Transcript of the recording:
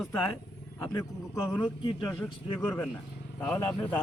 অবস্থায় আপনি কখনো কীটনাশক স্প্রে করবেন না, তাহলে আপনি।